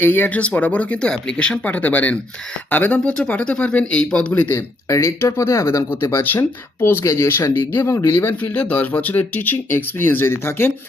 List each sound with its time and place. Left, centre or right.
0.0 s speech: left
4.5 s speech: left
7.0 s speech: left
7.7 s speech: left